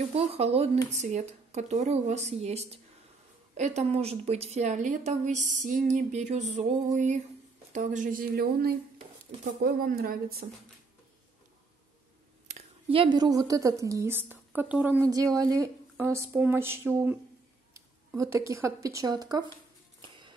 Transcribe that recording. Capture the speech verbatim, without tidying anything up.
Любой холодный цвет, который у вас есть. Это может быть фиолетовый, синий, бирюзовый, также зеленый, какой вам нравится. Я беру вот этот лист, который мы делали с помощью вот таких отпечатков.